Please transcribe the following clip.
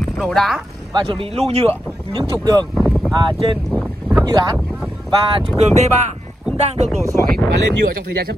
Đổ đá và chuẩn bị lưu nhựa những trục đường trên khắp dự án. Và trục đường D3 cũng đang được đổ sỏi và lên nhựa trong thời gian sắp.